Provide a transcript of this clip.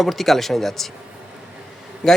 পরবর্তী কালেকশনে যাচ্ছি।